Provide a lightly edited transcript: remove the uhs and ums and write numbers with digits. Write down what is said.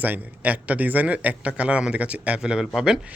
একটা ডিজাইনের একটা কালার আমাদের কাছে অ্যাভেলেবেল পাবেন।